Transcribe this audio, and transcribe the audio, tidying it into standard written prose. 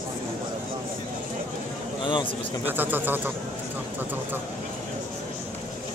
Ah non, c'est parce qu'en fait. Attends, attends, attends, attends, attends, attends.